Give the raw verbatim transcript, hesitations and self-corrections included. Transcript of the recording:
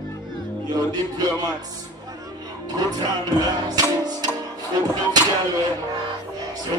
Yo, diplomats, put on glasses, fuck no girl. So.